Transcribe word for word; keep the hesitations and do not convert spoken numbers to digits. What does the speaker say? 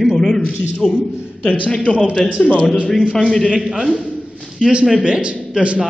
Oder? Du ziehst um, dann zeig doch auch dein Zimmer und deswegen fangen wir direkt an. Hier ist mein Bett, da schlafe